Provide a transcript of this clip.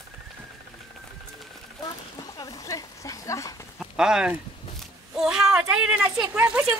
哎。 我好，在这里那些关不行。